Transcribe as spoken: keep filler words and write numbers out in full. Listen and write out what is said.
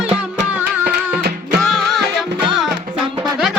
మాయమ్మ సంపద.